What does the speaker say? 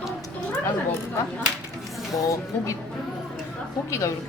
나도 먹어볼까? 뭐 고기가 이렇게.